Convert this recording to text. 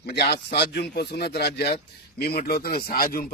म्हणजे आज 7 जून पासूनच राज्यात, मी म्हटलं होतं ना 6 जून.